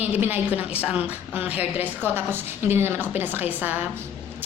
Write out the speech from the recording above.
Hindi binayad ko ng isa ang hairdress ko. Tapos, hindi na naman ako pinasakay sa